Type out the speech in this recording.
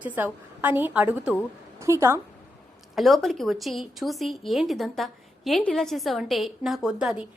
చేసావు అని అడుగుతూ ఇక లోపలికి వచ్చి చూసి ఏంటిదంతా, ఏంటి ఇలా చేసావంటే నాకు వద్దు అది.